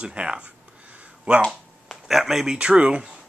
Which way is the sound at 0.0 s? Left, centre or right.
Right.